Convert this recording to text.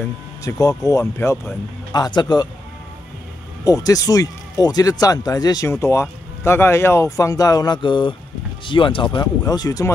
一寡锅碗瓢盆啊，这个哦，这水哦，这个赞，但是这伤大，大概要放到那个洗碗槽盆。有要求这么。